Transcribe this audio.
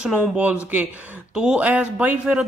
Snowballs के। तो ऐस भाई फिर।